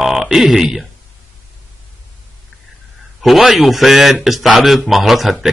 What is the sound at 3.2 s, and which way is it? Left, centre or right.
Speech, centre.